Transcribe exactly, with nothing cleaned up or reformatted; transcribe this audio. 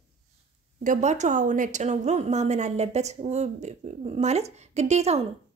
ገባችሁ? አዎ ነጭ ነው ብሎ ማመን አለበት ማለት ግዴታው ነው።